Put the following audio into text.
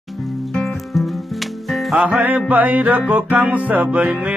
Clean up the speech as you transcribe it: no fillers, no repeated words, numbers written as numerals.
आहै बाहिरको काम सबै।